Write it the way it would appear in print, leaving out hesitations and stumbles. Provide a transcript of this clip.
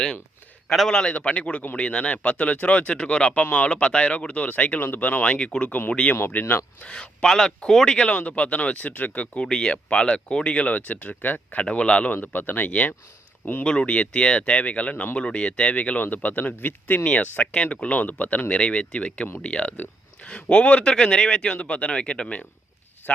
கடவுளால் இதை பண்ணி கொடுக்க முடியும் தானே? 10 லட்ச ரூபா வச்சுட்டு இருக்க ஒரு அப்பா அம்மாவால் 10,000 ரூபா கொடுத்து ஒரு சைக்கிள் வந்து பார்த்தோன்னா வாங்கி கொடுக்க முடியும் அப்படின்னா, பல கோடிகளை வந்து பார்த்தோன்னா வச்சுட்டு இருக்கக்கூடிய, பல கோடிகளை வச்சுட்ருக்க கடவுளால் வந்து பார்த்தோன்னா ஏன் உங்களுடைய தேவைகளை, நம்மளுடைய தேவைகளை வந்து பார்த்தோன்னா வித்தின் செகண்டுக்குள்ளே வந்து பார்த்தோன்னா நிறைவேற்றி வைக்க முடியாது? ஒவ்வொருத்தருக்கும் நிறைவேற்றி வந்து பார்த்தோன்னா வைக்கட்டுமே.